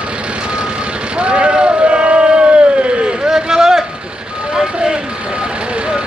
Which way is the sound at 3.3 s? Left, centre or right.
Right.